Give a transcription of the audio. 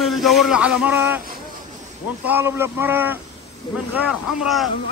اللي يدور له على مرة ونطالب له بمرة من غير حمرة.